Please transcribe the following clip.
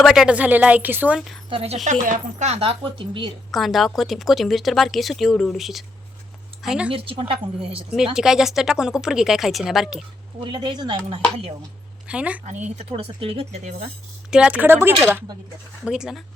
बटाटा झालेला आहे खिसून. तर ह्याच्यात टाकूया आपण कांदा, कोथिंबीर. कांदा, कोथिंबीर तर बारकी सुती एवढी एवढीशीच आहे ना. आणि मिरची पण टाकून घेऊया ह्याच्यात. मिरची काय जास्त टाकू नको, पुरगी काय खायची नाही बारकी. पोरीला द्यायचं नाही म्हणून आहे खाल्ली मग. आहे ना. आणि इथं थोडंसं तिळ घेतलं ते बघा. तिळात खडं बघितलं का? बघितलं. बघितलं ना.